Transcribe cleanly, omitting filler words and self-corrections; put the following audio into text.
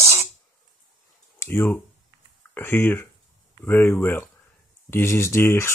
You hear very well. This is the